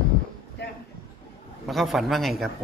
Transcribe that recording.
จ้ะ มาเข้าฝันว่าไงครับ